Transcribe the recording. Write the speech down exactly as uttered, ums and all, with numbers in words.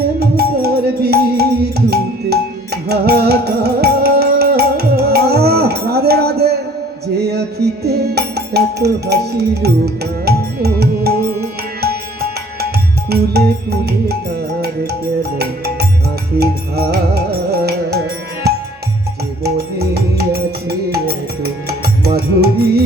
কেন তার বিদ্যুতে হাহাকার? আহ, রাধে রাধে। যে আখিতে এত হাসি লুকানো, কুলে কুলে তার কেন আখি ধার? যে মনে আছে এত মাধুরী।